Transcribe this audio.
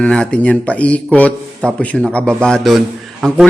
Natin yan paikot, tapos yung nakababa doon. Ang